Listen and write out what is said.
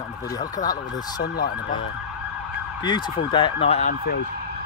On the video. Look at that, look with the sunlight in the back. Yeah. Beautiful day at night at Anfield.